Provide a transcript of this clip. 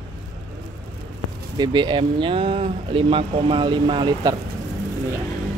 BBM-nya 5,5 liter ini ya.